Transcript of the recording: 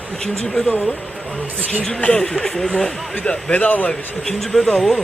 İkinci bedava lan. İkinci bir daha atıyor. Sorma. Bir daha bedavaymış. İkinci bedava oğlum.